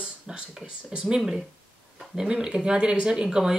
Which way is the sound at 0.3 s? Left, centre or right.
Centre.